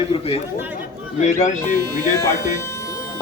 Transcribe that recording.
रुपये. वेदांशी विजय पाटे.